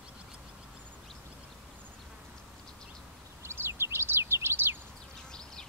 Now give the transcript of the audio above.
(no speech)